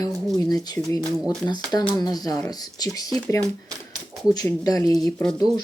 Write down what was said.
Реагує на цю війну, от станом на зараз? Чи всі прям хочуть далі її продовжити?